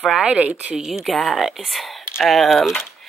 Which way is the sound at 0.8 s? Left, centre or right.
Centre.